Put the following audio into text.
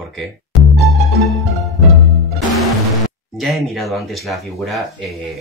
¿Por qué? Ya he mirado antes la figura.